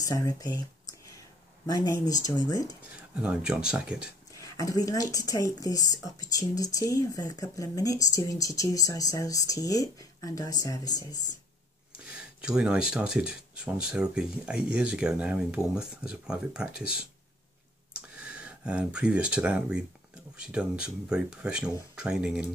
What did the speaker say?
Therapy. My name is Joy Wood. And I'm John Sackett. And we'd like to take this opportunity of a couple of minutes to introduce ourselves to you and our services. Joy and I started Swans Therapy 8 years ago now in Bournemouth as a private practice. And previous to that, we'd obviously done some very professional training in